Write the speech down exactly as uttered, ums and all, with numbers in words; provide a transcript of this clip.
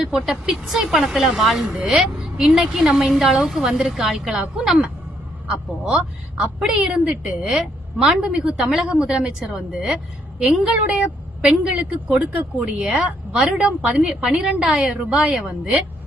போட்ட பிச்சை பணத்துல வாழ்ந்து இன்னைக்கு நம்ம இந்த அளவுக்கு வந்திருக்க ஆட்களாக்கும் நம்ம. அப்போ அப்படி இருந்துட்டு மாண்புமிகு தமிழக முதலமைச்சர் வந்து எங்களுடைய பெண்களுக்கு கொடுக்கக்கூடிய வருடம் பதினி பனிரெண்டாயிரம் ரூபாய வந்து.